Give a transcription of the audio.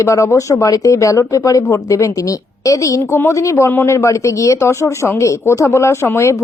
এবার অবশ্য বাড়িতেই ব্যালট পেপারে ভোট দেবেন তিনি। এদিন কুমুদিনী বর্মনের বাড়িতে গিয়ে তসর সঙ্গে কথা বলার সময়ে।